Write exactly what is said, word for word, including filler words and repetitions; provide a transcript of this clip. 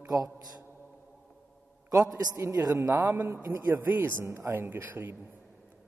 Gott. Gott ist in ihren Namen, in ihr Wesen eingeschrieben.